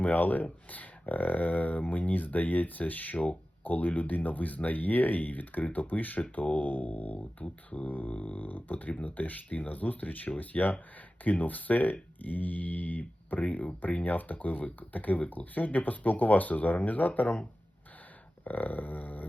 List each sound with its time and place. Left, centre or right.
0.0 s speech: left
7.9 s speech: left
8.1 s a sound: left
8.4 s speech: left
18.4 s speech: left